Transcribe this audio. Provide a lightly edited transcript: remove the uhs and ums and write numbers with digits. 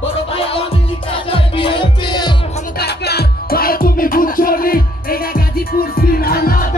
বড় ভাই আওয়ামী লীগ, চাচা বিএনপি। ক্ষমতা কার? ভাই তুমি বুঝছো নি? এটা গাজীপুর সিন আলাদা।